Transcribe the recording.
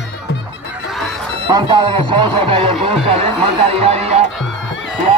ممتاز کي 100 100 رپيا جو دوست آهي، ممتاز ياري آ.